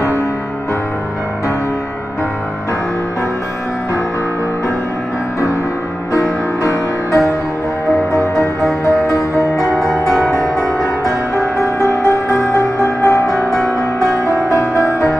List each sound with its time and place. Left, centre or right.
6.6 s music: left
8.8 s music: left
11.3 s music: left
14.8 s music: left